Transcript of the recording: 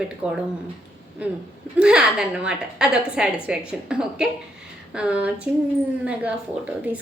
పెట్టుకోవడం అదన్నమాట, అదొక సాటిస్ఫాక్షన్. ఓకే, చిన్నగా ఫోటో.